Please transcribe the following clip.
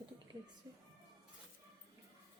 কি লিখছি?